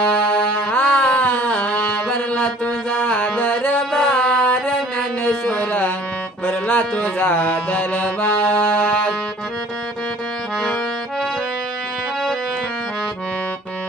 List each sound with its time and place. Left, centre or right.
0.0 s music: left
4.2 s music: centre
6.5 s music: left